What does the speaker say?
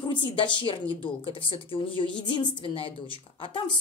Крути дочерний долг, это все-таки у нее единственная дочка, а там все.